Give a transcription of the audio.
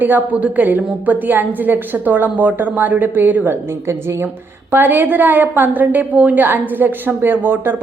പുതുക്കലിൽ 35 ലക്ഷത്തോളം വോട്ടർമാരുടെ പേരുകൾ നീക്കം ചെയ്യും. പരേതരായ 12.5 ലക്ഷം പേർ വോട്ടർ.